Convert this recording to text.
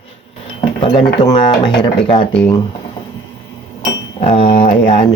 Pag ganito nga mahirap i-cutting, iano.